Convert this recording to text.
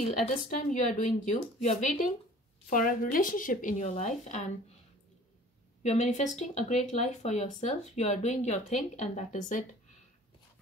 At this time you are doing you. You are waiting for a relationship in your life and you are manifesting a great life for yourself. You are doing your thing and that is it.